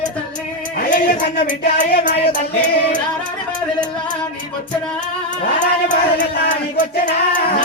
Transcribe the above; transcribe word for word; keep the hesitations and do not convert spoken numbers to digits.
తల్లి. అయ్యయ్య కన్న బిడ్డ ఏ మాయ తల్లి. రారాని బాధలెల్లా నీకొచ్చనా? రారాని బాధలెల్లా నీకొచ్చనా?